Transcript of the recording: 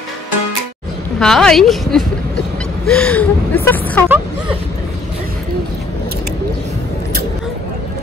هاي. سخسخه.